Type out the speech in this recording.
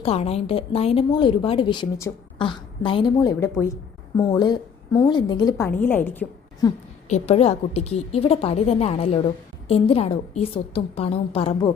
കാണാനായിട്ട് നയനമോൾ ഒരുപാട് വിഷമിച്ചു. ആ, നയനമോൾ എവിടെ പോയി? മോൾ എന്തെങ്കിലും പണിയിലായിരിക്കും. എപ്പോഴും ആ കുട്ടിക്ക് ഇവിടെ പണി തന്നെ ആണല്ലോടോ. എന്തിനാടോ ഈ സ്വത്തും പണവും പറമ്പും?